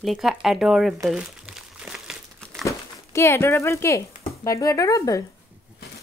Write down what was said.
লেখা অ্যাডোরেবল। কে অ্যাডোরেবল? কে বাডু অ্যাডোরেবল?